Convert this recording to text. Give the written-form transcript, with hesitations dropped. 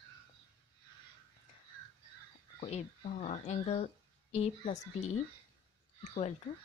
Angle A plus B equal to.